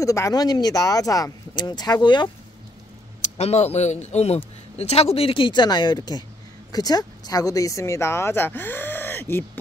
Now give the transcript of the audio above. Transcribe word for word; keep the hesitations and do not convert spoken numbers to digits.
만 원입니다. 자, 음, 자구요. 어머, 뭐, 어머, 자구도 이렇게 있잖아요. 이렇게. 그쵸? 자구도 있습니다. 자, 이쁘.